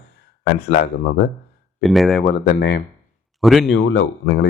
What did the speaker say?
മനസ്സിലാക്കുന്നത്. പിന്നെ ഇതേപോലെ തന്നെ ഒരു ന്യൂ ലവ്, നിങ്ങൾ.